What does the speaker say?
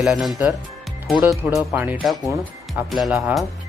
केल्यानंतर थोडं थोडं पाणी टाकून आपल्याला हा